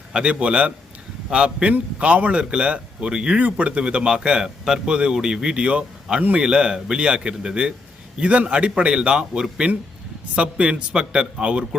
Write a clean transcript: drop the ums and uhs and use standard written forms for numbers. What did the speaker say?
அதே போல பெண் காவலர்களை ஒரு இழிவுபடுத்தும் விதமாக தற்போது உடைய வீடியோ அண்மையில் வெளியாகி இருந்தது. இதன் அடிப்படையில் தான் ஒரு பெண் சப் இன்ஸ்பெக்டர் அவர்.